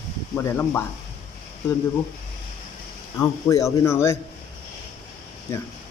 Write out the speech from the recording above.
บ่ได้ลำบาก ตื่นไปบุ เอาคุยเอาพี่น้องเอ้ย เนี่ย